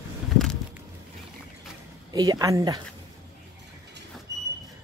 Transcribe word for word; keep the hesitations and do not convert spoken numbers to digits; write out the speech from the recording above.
এই যে আন্ডা।